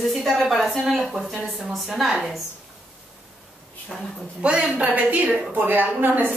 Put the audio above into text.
Necesita reparación en las cuestiones emocionales. Pueden repetir, porque algunos necesitan.